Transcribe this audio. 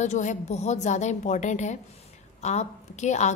जो है बहुत ज़्यादा इम्पॉर्टेंट है आपके।